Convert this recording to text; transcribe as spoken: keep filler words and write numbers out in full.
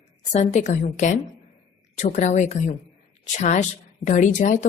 સંતે કહ્યું, કેમ? છોકરાઓએ કહ્યું, છાશ ઢળી જાય તો.